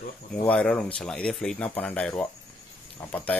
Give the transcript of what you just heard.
3000 ரூபா முடிச்சிடலாம். இதே ஃப்ளைட்னா 12,000 ரூபா, 10,000.